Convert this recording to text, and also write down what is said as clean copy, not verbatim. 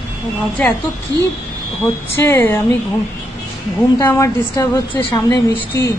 ও ভাবছে এত কি হচ্ছে, আমি ঘুমটা আমার ডিস্টার্ব হচ্ছে, সামনে মিষ্টি।